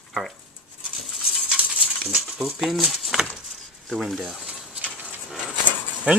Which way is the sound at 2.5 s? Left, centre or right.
Centre.